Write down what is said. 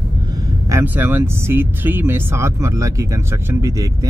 M7C3 में 7 मरला की कंस्ट्रक्शन भी देखते हैं।